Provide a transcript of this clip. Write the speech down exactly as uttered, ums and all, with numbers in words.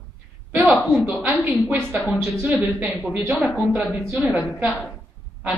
Però appunto anche in questa concezione del tempo vi è già una contraddizione radicale.